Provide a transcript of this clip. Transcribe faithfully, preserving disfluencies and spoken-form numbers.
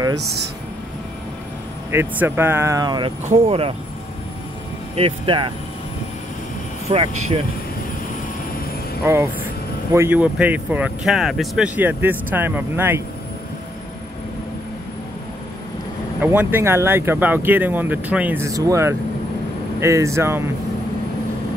It's about a quarter, if that, fraction of what you would pay for a cab, especially at this time of night. And one thing I like about getting on the trains as well is um,